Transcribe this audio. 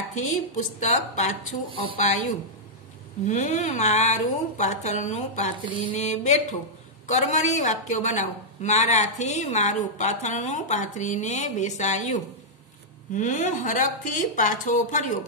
થી પુસ્તક પાછું અપાયું. હું મારું પાથરણું પાથરીને બેઠો. કર્મણી વાક્ય બનાવો. મારાથી મારું પાથરણું પાથરીને બેસાયું. હું હરખથી પાછો ફર્યો.